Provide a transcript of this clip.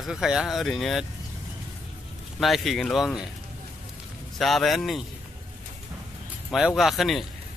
गाखोखाया, ओरैनो नायफैगोनल' आङो। जाबायानो नै, मायाव गाखोनो।